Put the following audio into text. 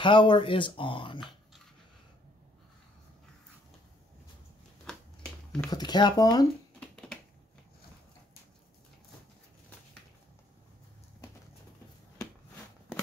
Power is on. I'm going to put the cap on.